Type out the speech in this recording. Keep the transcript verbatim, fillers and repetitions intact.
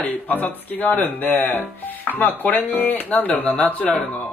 パサつきがあるんで、まあこれに、なんだろうな、ナチュラルの。